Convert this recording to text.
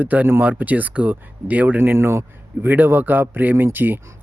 జీవితాన్ని మార్పు చేసుకో. దేవుడు నిన్ను విడవక ప్రేమించి.